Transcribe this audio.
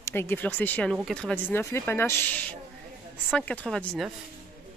Avec des fleurs séchées à 1,99 €. Les panaches 5,99 €.